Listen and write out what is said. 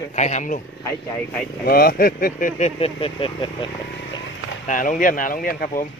ขายหำลุง ขายใจ ขายใจ เหรอ หน้าโรงเรียน หน้าโรงเรียนครับผม